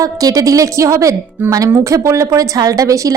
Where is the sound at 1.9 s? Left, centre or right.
Right.